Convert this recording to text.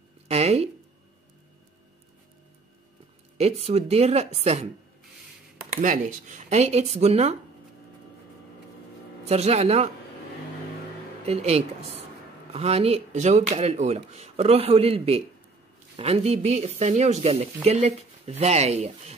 A its ودير سهم، معليش. A its قلنا ترجع على الانكاس. هاني جاوبت على الأولى. نروحوا لل B. عندي B الثانية، وش قال لك؟ قال لك they.